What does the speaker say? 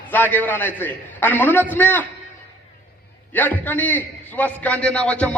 जागेवर आणायचंय. आणि म्हणूनच मी या ठिकाणी सुहास कांदे नावाच्या.